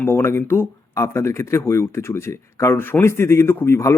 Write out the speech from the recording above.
সম্ভাবনা কিন্তু আপনাদের ক্ষেত্রে হয়ে উঠতে চলেছে, কারণ শনি স্থিতি কিন্তু খুবই ভালো।